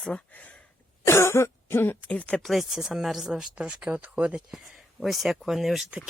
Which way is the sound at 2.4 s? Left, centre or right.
Centre.